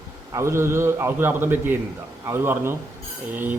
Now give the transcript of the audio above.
അവർക്കൊരു അബദ്ധം പറ്റിയിരുന്നില്ല. അവർ പറഞ്ഞു, ഈ